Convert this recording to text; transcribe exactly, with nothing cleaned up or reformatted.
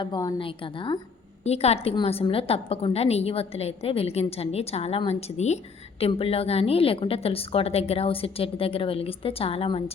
బాగున్నాయి కదా. ఈ కార్తీక మాసంలో తప్పకుండా నెయ్యి ఒత్తులు అయితే వెలిగించండి, చాలా మంచిది. టెంపుల్లో కానీ లేకుంటే తులసి కోట దగ్గర, ఉసిరి చెట్టు దగ్గర వెలిగిస్తే చాలా మంచిది.